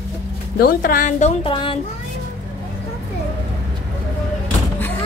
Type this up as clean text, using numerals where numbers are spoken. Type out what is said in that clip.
Don't run, don't run.